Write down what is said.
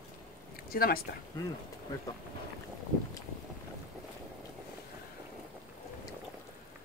진짜 맛있다. 맛있다.